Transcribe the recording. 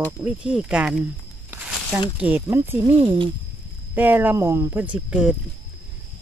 วิธีการสังเกตมันสิมีแต่ละหม่องเพิ่นสิเกิด